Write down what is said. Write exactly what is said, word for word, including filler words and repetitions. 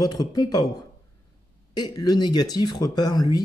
Votre pompe à eau. Et le négatif repart, lui,